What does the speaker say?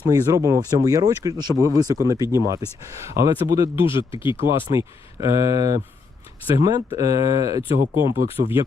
Ми і зробимо в цьому ярочку, щоб високо не підніматися. Але це буде дуже такий класний сегмент цього комплексу, в